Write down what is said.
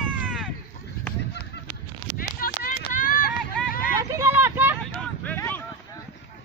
¡Ya sígalo acá!